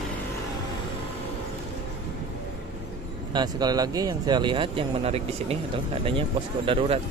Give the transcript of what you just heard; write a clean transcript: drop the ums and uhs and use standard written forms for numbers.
Nah, sekali lagi yang saya lihat yang menarik di sini adalah adanya posko darurat.